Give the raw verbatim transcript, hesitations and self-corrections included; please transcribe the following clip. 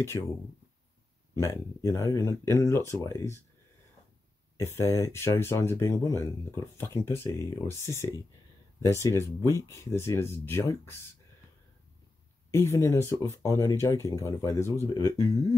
Ridicule men, you know, in, in lots of ways. If they show signs of being a woman, they've got a fucking pussy or a sissy, they're seen as weak, they're seen as jokes. Even in a sort of I'm only joking kind of way, there's always a bit of a ooh.